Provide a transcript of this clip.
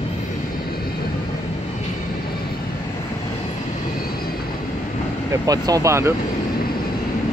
Il n'y a pas de son pantoute.